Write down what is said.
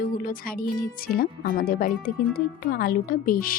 আলুগুলো ছাড়িয়ে নিচ্ছিলাম। আমাদের বাড়িতে কিন্তু একটু আলুটা বেশি।